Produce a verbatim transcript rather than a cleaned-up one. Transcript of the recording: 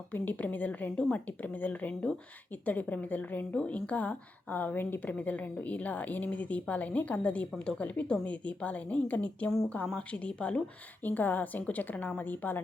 పిండి ప్రమిదలు రెండు, మట్టి ప్రమిదలు రెండు, ఇత్తడి ప్రమిదలు రెండు, ఇంకా వెండి ప్రమిదలు రెండు, ఇలా ఎనిమిది దీపాలైనాయి. కంద దీపంతో కలిపి తొమ్మిది దీపాలైనాయి. ఇంకా నిత్యము కామాక్షి దీపాలు, ఇంకా శంకుచక్రనామ దీపాలు.